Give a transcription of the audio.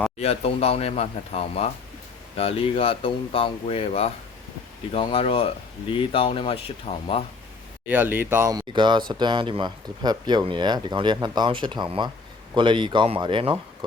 ဒီက3000နဲ့မှ2000ပါ။ဒါလေးက3000ခွဲပါ။ဒီကောင်ကတော့4000နဲ့မှ8000ပါ။ဒီက4000 ဒီကစတန်ဒီမှာတစ်ဖက်ပြုတ်နေတယ်ဒီကောင်လေးက2800ပါ။ Quality ကောင်းပါတယ်နော်။